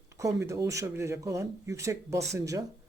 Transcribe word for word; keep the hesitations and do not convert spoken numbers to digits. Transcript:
Kombide oluşabilecek olan yüksek basınca.